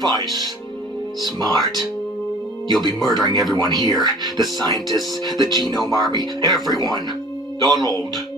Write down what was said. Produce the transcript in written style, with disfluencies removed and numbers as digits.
Smart. You'll be murdering everyone here. The scientists, the Genome Army, everyone. Donald.